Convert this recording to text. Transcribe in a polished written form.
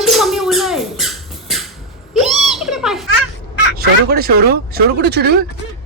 Mummy ओलं आहे. तिकडे पाय. शरू कुठे? शरू, शरू कुठे? चिडू.